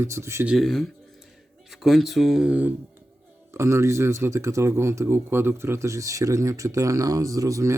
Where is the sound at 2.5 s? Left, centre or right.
Right.